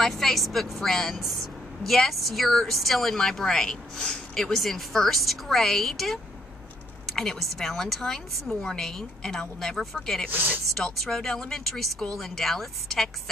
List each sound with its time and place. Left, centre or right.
0.0 s a woman's voice: centre
4.5 s a woman's voice: centre
10.3 s speech: right
10.8 s speech: centre